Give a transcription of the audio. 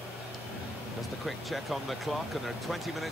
Just a quick check on the clock, and there are 20 minutes.